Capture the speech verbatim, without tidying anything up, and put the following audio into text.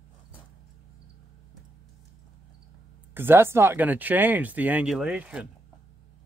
'Cause that's not gonna change the angulation.